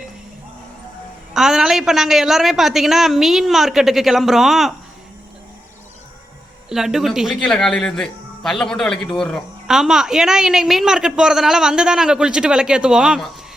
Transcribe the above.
அதனால் இப்போ நாங்கள் எல்லாருமே பார்த்தீங்கன்னா மீன் மார்க்கெட்டுக்கு கிளம்புறோம். லட்டு குட்டி குளிக்கல, காலையிலேருந்து பல்ல மட்டும் விளக்கிட்டு ஓடுறோம். ஆமாம், ஏன்னா இன்னைக்கு மீன் மார்க்கெட் போகிறதுனால வந்து தான் நாங்கள் குளிச்சுட்டு விளக்கேற்றுவோம்.